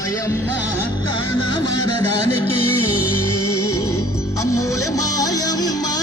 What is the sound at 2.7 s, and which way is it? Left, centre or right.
Music, left.